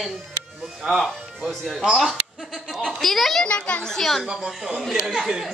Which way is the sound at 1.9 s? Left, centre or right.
Centre.